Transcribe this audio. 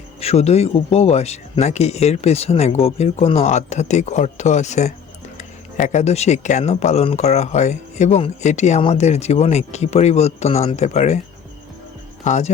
শুধুই উপবাস, নাকি এর পেছনে গভীর কোনো আধ্যাত্মিক অর্থ আছে? একাদশী কেন পালন করা হয় এবং এটি আমাদের জীবনে কী পরিবর্তন আনতে পারে? আজ।